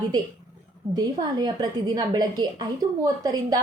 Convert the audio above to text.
ಇದೆ. ದೇವಾಲಯ ಪ್ರತಿದಿನ ಬೆಳಗ್ಗೆ 5:30ರಿಂದ.